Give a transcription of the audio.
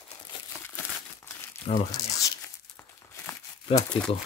Vamos allá. Plástico.